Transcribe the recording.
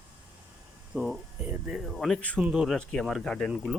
তো অনেক সুন্দর আর কি আমার গার্ডেনগুলো।